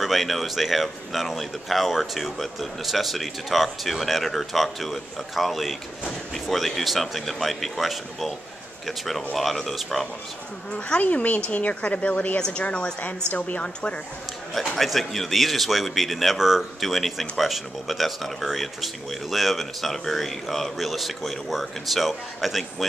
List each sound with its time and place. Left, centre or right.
0.0 s speech: centre
10.7 s speech: left
12.4 s speech: centre
13.3 s a woman's voice: left
14.5 s speech: centre